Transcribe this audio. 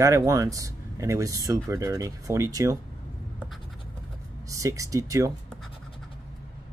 Got it once, and it was super dirty. 42. 62.